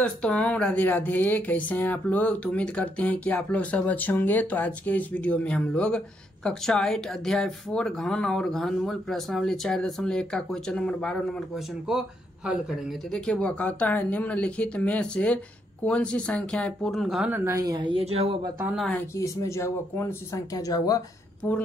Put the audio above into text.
दोस्तों, राधे राधे। कैसे हैं आप लोग? तो उम्मीद करते हैं कि आप लोग सब अच्छे होंगे। तो आज के इस वीडियो में हम लोग कक्षा 8 अध्याय 4 घन और घनमूल प्रश्नावली 4.1 का question number 12 number question को हल करेंगे। तो देखिए, वो कहता है निम्नलिखित में से कौन सी संख्याएं पूर्ण घन नहीं है। ये जो है वो बताना है कि इसमें जो है वो कौन सी संख्या जो है वह पूर्ण।